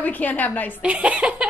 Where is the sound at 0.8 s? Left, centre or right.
Centre.